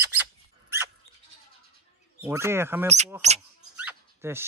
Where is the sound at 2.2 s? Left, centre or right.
Centre.